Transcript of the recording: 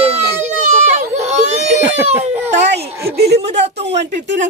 Tay, ibili mo daw tong 150 ng